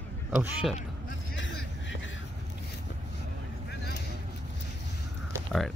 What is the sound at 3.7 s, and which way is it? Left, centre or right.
Vehicle, left.